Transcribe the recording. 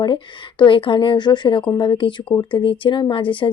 তো এখানে এসেও সেরকমভাবে কিছু করতে দিচ্ছে না, ওই মাঝে সাঝে।